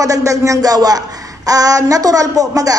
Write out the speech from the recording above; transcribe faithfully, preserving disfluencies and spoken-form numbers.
Dagdag niyang gawa. Uh, natural po, mag